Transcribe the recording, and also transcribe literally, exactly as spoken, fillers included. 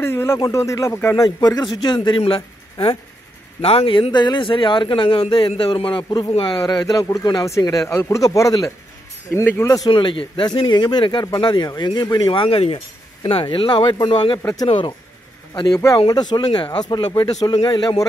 இதெல்லாம் கொண்டு வந்து இதெல்லாம் இப்போ இப்போ இருக்கிற சுச்சுவேஷன் தெரியும்ல. ஆ, நாங்கள் எந்த இதுலேயும் சரி யாருக்கும் நாங்கள் வந்து எந்த விதமான ப்ரூஃபும் இதெல்லாம் கொடுக்க வேண்டிய அவசியம் கிடையாது. அது கொடுக்க போகிறதில்ல இன்றைக்கி உள்ள சூழ்நிலைக்கு. தயவுசெஞ்சு நீங்கள் எங்கேயும் போய் ரெக்கார்ட் பண்ணாதீங்க, எங்கேயும் போய் நீங்கள் வாங்காதீங்க. ஏன்னா எல்லாம் அவாய்ட் பண்ணுவாங்க, பிரச்சனை வரும். அது நீங்கள் போய் அவங்கள்ட்ட சொல்லுங்கள், ஹாஸ்பிட்டலில் போயிட்டு சொல்லுங்கள். இல்லை முறை.